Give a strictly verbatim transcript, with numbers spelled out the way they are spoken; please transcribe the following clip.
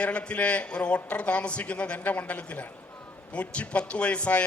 കേരളത്തിലെ ഒരു വോട്ടർ താമസിക്കുന്നത് എന്റെ മണ്ഡലത്തിലാണ്. നൂറ്റി പത്ത് വയസ്സായ.